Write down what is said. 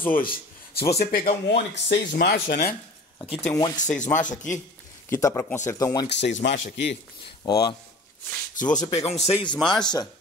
Hoje. Se você pegar um Onix 6 marchas, né? Aqui tem um Onix 6 marchas aqui, que tá para consertar um Onix 6 marchas aqui, ó. Se você pegar um 6 marchas,